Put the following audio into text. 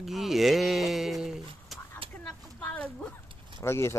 Lagi, Kena kepala gua. Lagi.